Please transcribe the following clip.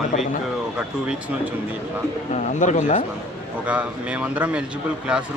1 week, ఒక 2 weeks నుంచి ఉంది ఇట్లా. అందరికి ఉందా? ఒక మేమందరం ఎలిజిబుల్ క్లాస్.